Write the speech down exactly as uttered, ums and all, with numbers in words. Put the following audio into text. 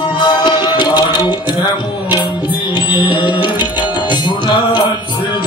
মাগো এমন দিনে সোনার।